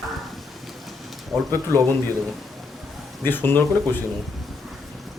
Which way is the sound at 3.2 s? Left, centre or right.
Left.